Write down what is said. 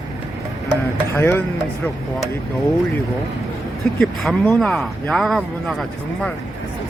자연스럽고 이렇게 어울리고, 특히 밤문화, 야간 문화가 정말.